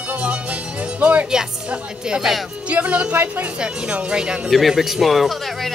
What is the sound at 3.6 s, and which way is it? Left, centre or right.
Speech, centre.